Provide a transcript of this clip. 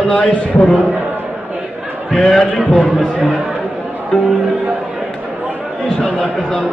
Sanayispor'un değerli formasını inşallah kazanmış.